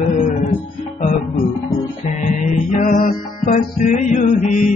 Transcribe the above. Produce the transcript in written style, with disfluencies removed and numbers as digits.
अब उठे या बस यूं ही।